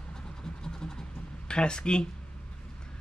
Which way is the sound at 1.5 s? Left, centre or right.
Left.